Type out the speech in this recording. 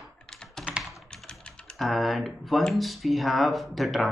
And once we have the